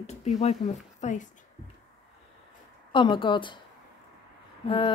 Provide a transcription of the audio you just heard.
Be away from my face. Oh my god.